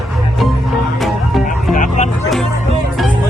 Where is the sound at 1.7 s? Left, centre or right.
Centre.